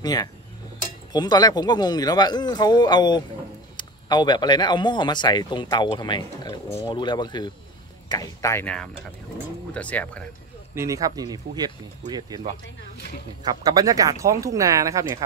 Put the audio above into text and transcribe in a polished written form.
เนี่ย ผมตอนแรกผมก็งงอยู่นะว่าเออเขาเอาแบบอะไรนะ เอาหม้อมาใส่ตรงเตาทำไมเออโอ้รู้แล้วว่าคือไก่ใต้น้ำนะครับเนี่ยโอ้แต่แซ่บขนาดนี่นี่ครับนี่นี่ผู้เฮ็ดนี่ผู้เฮ็ดเห็นบ่ นี่ครับกับบรรยากาศท้องทุ่งนานะครับเนี่ยครับ